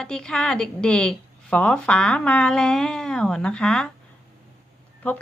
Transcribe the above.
วัสดีค่ะเด็กๆ ฝอฝามาแล้วนะคะ พบ